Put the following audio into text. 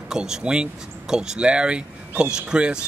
Coach Winks, Coach Larry, Coach Chris.